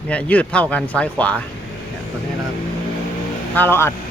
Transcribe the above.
เนี่ยยืดเท่ากันซ้ายขวาเนี่ยตัวนี้นะครับ ถ้าเราอัด